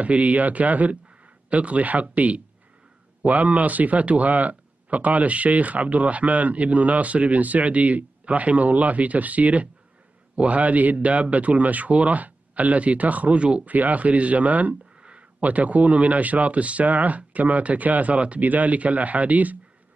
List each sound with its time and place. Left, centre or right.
0.0 s speech: right
13.4 s speech: right
13.7 s speech: right
15.0 s a sound: right
15.4 s speech: right